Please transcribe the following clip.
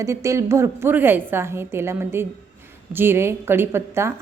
तेल भरपूर घ्यायचं आहे. तेलामध्ये जिरे, कढीपत्ता.